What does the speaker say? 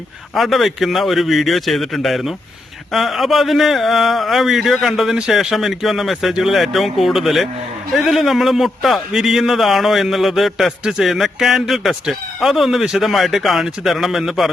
അട വെക്കുന്ന ഒരു വീഡിയോ ചെയ്തിട്ടുണ്ടായിരുന്നു. അപ്പൊ അതിന് ആ വീഡിയോ കണ്ടതിന് ശേഷം എനിക്ക് വന്ന മെസ്സേജുകളിൽ ഏറ്റവും കൂടുതൽ ഇതിൽ നമ്മൾ മുട്ട വിരിയുന്നതാണോ എന്നുള്ളത് ടെസ്റ്റ് ചെയ്യുന്ന കാൻഡിൽ ടെസ്റ്റ് അതൊന്ന് വിശദമായിട്ട് കാണിച്ചു തരണം എന്ന്.